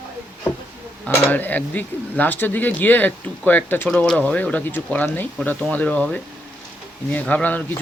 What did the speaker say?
আর একদিক লাস্টের দিকে গিয়ে একটু কয়েকটা ছোটো বড়ো হবে, ওটা কিছু করার নেই, ওটা তোমাদেরও হবে, এ নিয়ে ঘাবড়ানোর কিছু।